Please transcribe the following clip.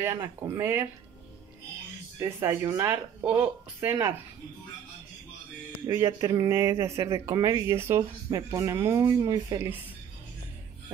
Vayan a comer, desayunar o cenar. Yo ya terminé de hacer de comer y eso me pone muy, muy feliz.